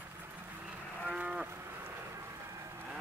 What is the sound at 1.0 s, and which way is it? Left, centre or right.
Moo, centre.